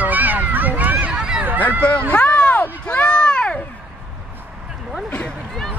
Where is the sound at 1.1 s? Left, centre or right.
Centre.